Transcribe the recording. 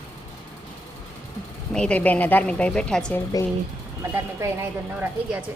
મૈત્રીબેન ને ધાર્મિકભાઈ બેઠા છે બે. ધાર્મિકભાઈ નાહી ધોઈને નવરા થઈ ગયા છે.